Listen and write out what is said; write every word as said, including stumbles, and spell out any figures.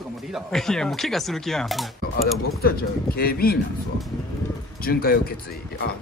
いや、もう怪我する気やん、それ。あ、でも僕たちは警備員なんですわ。巡回を決意。あ。